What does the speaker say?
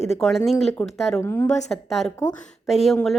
இது குழந்தைங்களுக்கு கொடுத்தா ரொம்ப சத்தாக இருக்கும், பெரியவங்களும்.